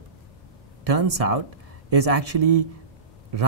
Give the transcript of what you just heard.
Turns out is actually